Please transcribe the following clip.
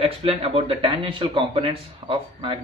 Explain about the tangential components of